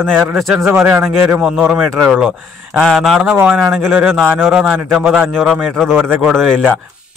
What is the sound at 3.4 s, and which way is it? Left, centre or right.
Speech, centre.